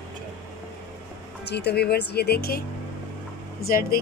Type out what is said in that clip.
जी तो व्यूअर्स ये देखें, रिजल्ट।